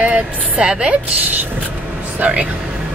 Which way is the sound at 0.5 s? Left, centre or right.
Right.